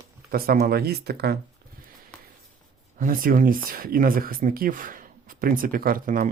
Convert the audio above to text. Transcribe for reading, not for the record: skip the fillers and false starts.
Та сама логістика, націленість і на захисників. В принципі, карти нам.